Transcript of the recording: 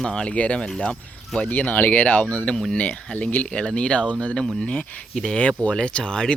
നാളികേരമെല്ലാം വലിയ നാളികേരമാവുന്നതിന് മുന്നേ അല്ലെങ്കിൽ ഇളനീരാവുന്നതിന് മുന്നേ ഇതേപോലെ ചാടി.